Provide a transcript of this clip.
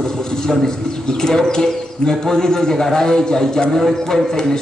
Proposiciones y creo que no he podido llegar a ella y ya me doy cuenta y en